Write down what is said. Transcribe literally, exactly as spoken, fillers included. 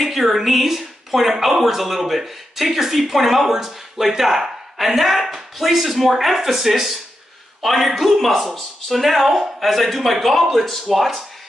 Take your knees, point them outwards a little bit. Take your feet, point them outwards like that. And that places more emphasis on your glute muscles. So now, as I do my goblet squats,